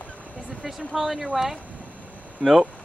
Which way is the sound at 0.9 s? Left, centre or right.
Centre.